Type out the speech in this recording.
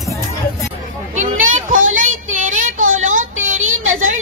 کنے کھوہ لئی تیرے کولوں تیری نظر۔